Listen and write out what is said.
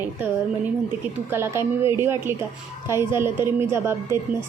तर मनी म्हणते की तू कला काय मी वेडी वाटली का? काही झालं तरी मी जबाब देत नसते.